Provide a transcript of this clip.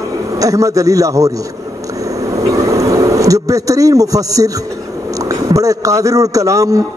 अहमद अली लाहौरी, जो बेहतरीन मुफस्सिर, बड़े कादिरुल कलाम।